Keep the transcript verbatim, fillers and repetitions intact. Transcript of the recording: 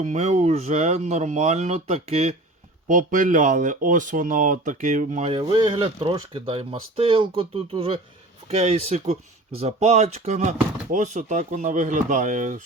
Ми вже нормально таки попиляли. Ось вона такий має вигляд, трошки дай мастилку тут уже в кейсику, запачкана. Ось отак вона виглядає.